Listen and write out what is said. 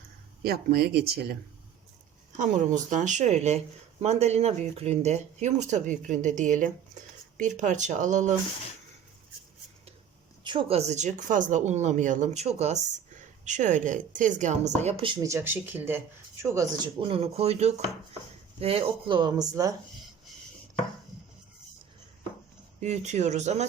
Yapmaya geçelim. Hamurumuzdan şöyle mandalina büyüklüğünde, yumurta büyüklüğünde diyelim, bir parça alalım. Çok azıcık, fazla unlamayalım, çok az. Şöyle tezgahımıza yapışmayacak şekilde çok azıcık ununu koyduk ve oklavamızla büyütüyoruz ama